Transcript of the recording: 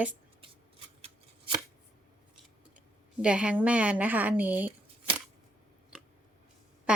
The Hangman นะคะ อันนี้